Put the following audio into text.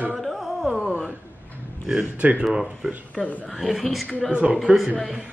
Hold on. Yeah, take Joe off the picture. There we go. If he scoot over this way.